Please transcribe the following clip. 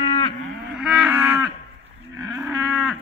(no speech)